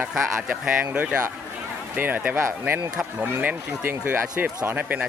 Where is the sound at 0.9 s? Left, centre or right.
Centre.